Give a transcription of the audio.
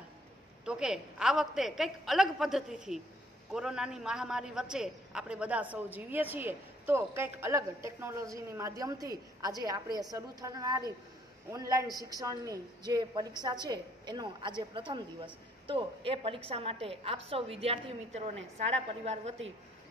તો કે આ વખતે કંઈક અલગ પદ્ધતિથી કોરોનાની મહામારી વચ્ચે આપણે બધા સૌ જીવીએ છીએ, તો કંઈક અલગ ટેકનોલોજીની માધ્યમથી આજે આપણે શરૂ થનારી ઓનલાઈન શિક્ષણની જે પરીક્ષા છે એનો આજે પ્રથમ દિવસ. તો એ પરીક્ષા માટે આપ સૌ વિદ્યાર્થી મિત્રોને શાળા પરિવાર વતી.